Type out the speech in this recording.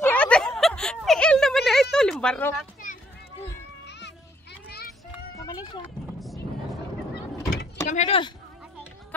Tiil naman na ito, limbarok. Come here, do.